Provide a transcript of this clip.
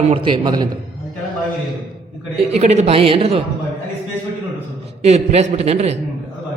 ಮೂರ್ತಿ ಮೊದಲಿಂದ. ಅದಕ್ಕೆಲ್ಲ ಬಾವಿ ರೀ ಅದು. ಈ ಕಡೆ. ಈ ಕಡೆ ಇದು ಬಾವಿ ಏನ್ರಿ ಅದು? ಅದು ಬಾವಿ. ಅಲ್ಲಿ ಸ್ಪೇಸ್ ಬಿಟ್ಟು ನೋಡ್ರಿ ಸ್ವಲ್ಪ. ಇದು ಪ್ಲೇಸ್ ಬಿಟ್ಟಿದೇನ್ರಿ? ಹ್ಞೂ ರೀ, ಅದು ಬಾವಿ.